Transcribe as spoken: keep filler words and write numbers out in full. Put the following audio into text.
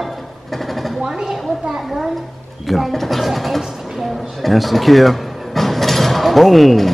One hit with that gun, Get him. then it's an instant kill. Instant kill. Boom.